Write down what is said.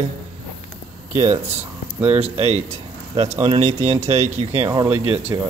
gets. There's 8. That's underneath the intake. You can't hardly get to it.